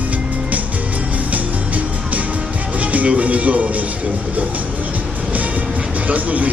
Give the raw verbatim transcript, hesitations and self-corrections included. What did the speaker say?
Трошки не організовано з тим подякувати. Також.